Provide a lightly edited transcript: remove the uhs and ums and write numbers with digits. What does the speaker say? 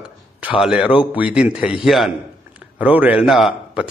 Tha leh ropui din thei hian rorelnaah.